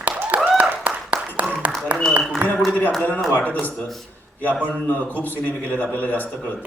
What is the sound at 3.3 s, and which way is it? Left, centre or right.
A man's voice, left.